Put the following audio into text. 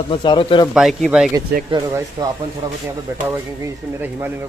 चारों तरफ बाइक ही बाइक है, चेक करो गाइस। तो अपन थोड़ा बहुत यहाँ पे बैठा हुआ है क्योंकि इसमें मेरा हिमालय।